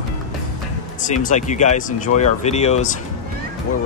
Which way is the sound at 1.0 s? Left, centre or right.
Centre.